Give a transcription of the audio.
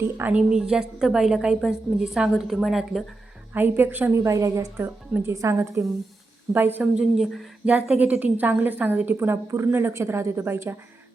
आणि मी जास्त बाईला काही पण म्हणजे सांगत होते मनातलं. आईपेक्षा मी बाईला जास्त म्हणजे सांगत होते. बाई समजून जास्त घेत होती आणि चांगलंच सांगत होती. पुन्हा पूर्ण लक्षात राहत होतं बाईच्या.